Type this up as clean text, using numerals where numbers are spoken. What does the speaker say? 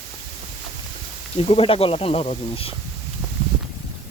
ইগু বেটা গলা ঠান্ডা করার জিনিস।